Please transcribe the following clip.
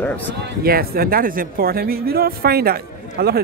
Yes, and that is important. We don't find that a lot of